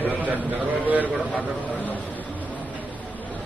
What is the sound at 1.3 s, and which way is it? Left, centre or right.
Speech, left.